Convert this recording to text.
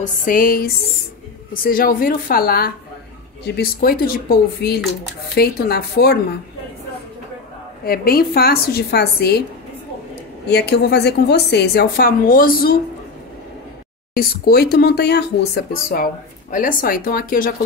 Vocês já ouviram falar de biscoito de polvilho feito na forma? É bem fácil de fazer e aqui eu vou fazer com vocês. É o famoso biscoito montanha-russa, pessoal. Olha só, então aqui eu já